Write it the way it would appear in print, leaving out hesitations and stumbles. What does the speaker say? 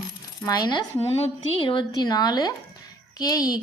Minus 324 K.